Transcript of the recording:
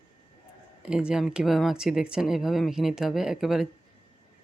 এই যে আমি কীভাবে মাখছি দেখছেন, এভাবে মেখে নিতে হবে একেবারে।